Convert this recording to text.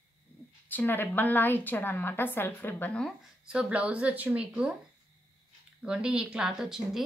చిన్న రిబ్బన్లా ఇచ్చాడు అనమాట, self ribbon. So blouse వచ్చి మీకు ఇగోండి ఈ క్లాత్ వచ్చింది.